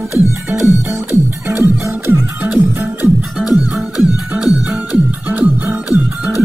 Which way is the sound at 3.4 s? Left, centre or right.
Centre.